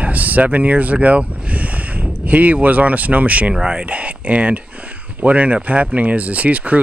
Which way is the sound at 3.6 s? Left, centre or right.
Right.